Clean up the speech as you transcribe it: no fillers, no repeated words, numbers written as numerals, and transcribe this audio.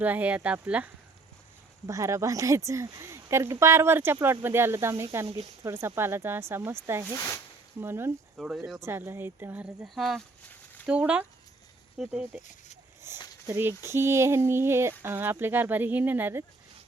आहे आता आपला भारा बांधायचा, कारण की पारवरच्या प्लॉटमध्ये आलो होतो आम्ही, कारण की थोडासा पालाचा असा मस्त आहे म्हणून चालू आहे इथे महाराज. हां, तेवढा येते येते. तर एक ही ह्यांनी हे आपले कारभारी ही नेणार आहेत.